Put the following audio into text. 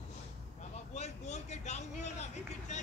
बाबा ball के down नहीं होना, विकेट चाहिए।